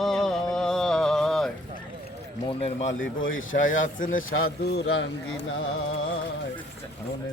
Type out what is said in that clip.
মনের মালি বৈশায় আছেন সাধু রাঙ্গিনায়। মনের।